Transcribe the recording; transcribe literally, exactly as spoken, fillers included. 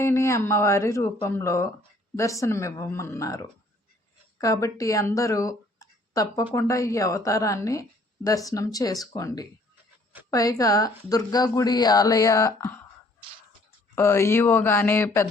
అమ్మవారి రూపంలో దర్శనమివ్వమన్నారు. కాబట్టి అందరూ తప్పకుండా ఈ అవతారాన్ని దర్శనం చేసుకోండి. పైగా దుర్గా గుడి ఆలయ ఈవో కానీ పెద్ద.